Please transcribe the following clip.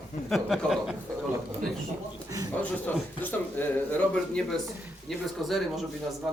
Kolor. No, zresztą Robert nie bez kozery może być nazwany.